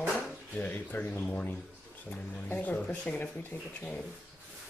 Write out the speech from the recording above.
Yeah, 8:30 in the morning, Sunday morning. I think we're pushing it if we take a train.